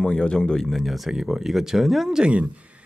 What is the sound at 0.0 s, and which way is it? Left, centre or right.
Speech, centre.